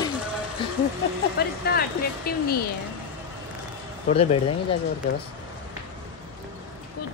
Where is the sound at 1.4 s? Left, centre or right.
Left.